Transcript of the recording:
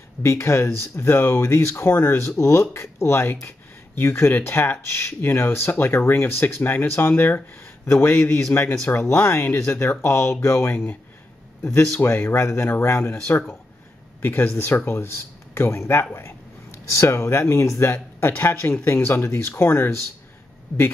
Because though these corners look like you could attach, you know, like a ring of 6 magnets on there, the way these magnets are aligned is that they're all going this way rather than around in a circle, because the circle is going that way. So that means that attaching things onto these corners